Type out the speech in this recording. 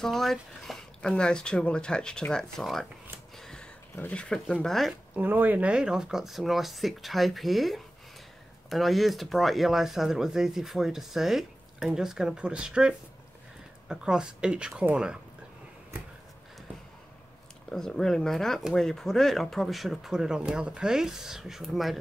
Side, and those two will attach to that side. I'll just flip them back, and all you need, I've got some nice thick tape here, and I used a bright yellow so that it was easy for you to see. I'm just going to put a strip across each corner. Doesn't really matter where you put it. I probably should have put it on the other piece. We should have made it.